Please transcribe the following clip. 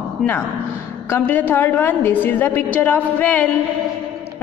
Now come to the third one. This is the picture of well.